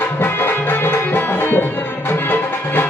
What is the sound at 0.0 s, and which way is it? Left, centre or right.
Music, left.